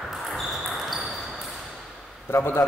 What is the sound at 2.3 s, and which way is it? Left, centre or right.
Speech, left.